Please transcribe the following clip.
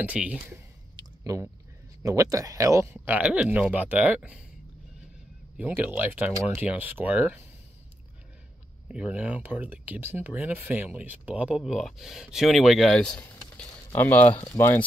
Warranty. What the hell? I didn't know about that. You don't get a lifetime warranty on a Squier. You are now part of the Gibson brand of families. Blah, blah, blah. So anyway, guys, I'm buying.